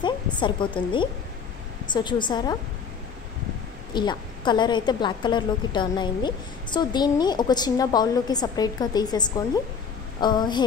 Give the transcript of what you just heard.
సరిపోతుంది. సో చూసారా, ఇలా కలర్ అయితే బ్లాక్ కలర్లోకి టర్న్ అయింది. సో దీన్ని ఒక చిన్న బౌల్లోకి సపరేట్గా తీసేసుకొని.